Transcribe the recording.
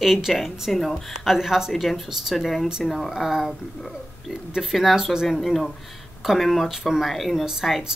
agent, as a house agent for students, the finance wasn't, coming much from my, side.